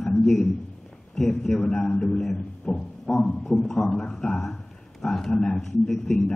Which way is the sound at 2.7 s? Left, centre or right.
Centre.